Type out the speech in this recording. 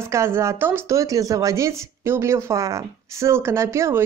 Рассказы о том, стоит ли заводить эублефара. Ссылка на первую